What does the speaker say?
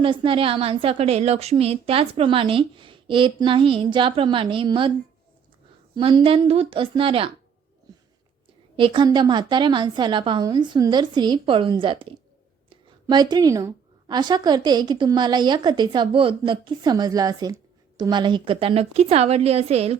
नसणाऱ्या माणसाकडे लक्ष्मी त्याचप्रमाणे येत नाही, ज्याप्रमाणे मंदांधूत असणाऱ्या एखाद्या म्हाताऱ्या माणसाला पाहून सुंदर स्त्री पळून जाते. मैत्रिणीनो, आशा करते की तुम्हाला या कथेचा बोध नक्कीच समजला असेल. तुम्हाला ही कथा नक्कीच आवडली असेल.